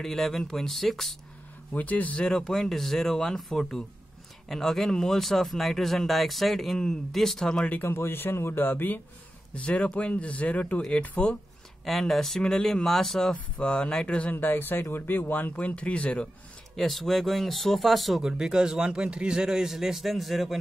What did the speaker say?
11.6, which is 0.0142. And again, moles of nitrogen dioxide in this thermal decomposition would be 0.0284, and similarly mass of nitrogen dioxide would be 1.30. Yes, we are going so far so good, because 1.30 is less than 0.